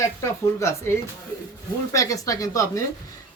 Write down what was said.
একটা ফুল গাছ, এই ফুল প্যাকেজটা কিন্তু আপনি